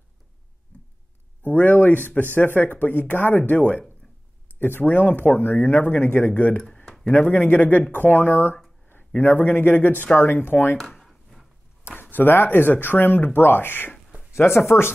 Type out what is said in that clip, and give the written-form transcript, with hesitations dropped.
Really specific, but you got to do it. It's real important, or you're never going to get a good, you're never going to get a good corner. You're never going to get a good starting point. So that is a trimmed brush. So that's the first